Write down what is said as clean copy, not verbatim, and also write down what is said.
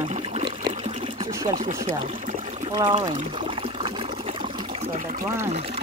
Social, social. Flooring. So that one.